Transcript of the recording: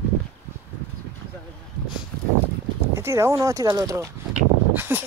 Estira uno, estira el otro.